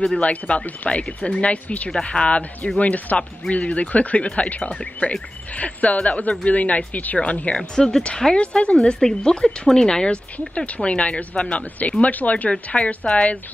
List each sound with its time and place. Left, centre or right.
0.0 s speech: left
1.9 s speech: left
2.8 s speech: left
7.5 s speech: centre
8.4 s speech: left
10.5 s speech: left
12.6 s speech: left